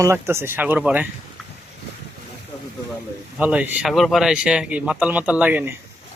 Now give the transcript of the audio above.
লাগতেছে সাগর পাড়ে? ভালোই। সাগর পাড়ে এসে কি মাতাল মাতাল লাগেনি?